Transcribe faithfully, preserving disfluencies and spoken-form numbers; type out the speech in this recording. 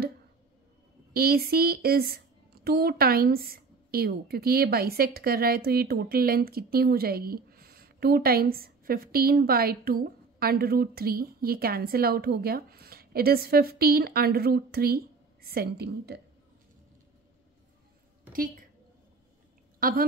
A C is two times A O, क्योंकि ये bisect कर रहा है तो ये टोटल लेंथ कितनी हो जाएगी, two times fifteen by two under root three, ये कैंसिल आउट हो गया, it is fifteen under root three centimetre. ठीक, अब हम।